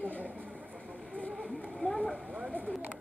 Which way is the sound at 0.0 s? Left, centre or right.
Left.